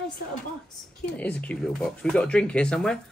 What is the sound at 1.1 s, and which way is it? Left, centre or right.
Speech, centre.